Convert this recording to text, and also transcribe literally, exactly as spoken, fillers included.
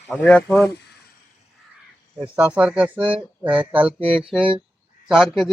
আমি এখন এই চাচার কাছে আহ, কালকে এসে চার কেজি।